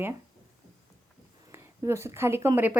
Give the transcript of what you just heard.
व्यवस्थित खाली कमरे.